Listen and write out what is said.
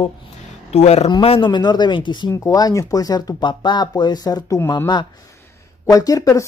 Tu hermano menor de 25 años, puede ser tu papá, puede ser tu mamá. Cualquier persona.